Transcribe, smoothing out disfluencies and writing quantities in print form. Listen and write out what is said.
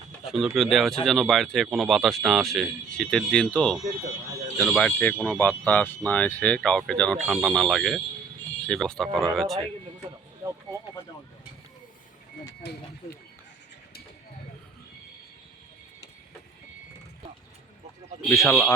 সুন্দর করে দেওয়া হয়েছে যেন বাইরে থেকে কোনো বাতাস না আসে। শীতের দিন তো, যেন বাইরে থেকে কোনো বাতাস না এসে কাউকে যেন ঠান্ডা না লাগে, সেই ব্যবস্থা করা হয়েছে। বিশাল।